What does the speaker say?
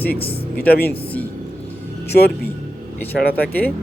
6, vitamin C, চর্বি, এছাড়া থাকে।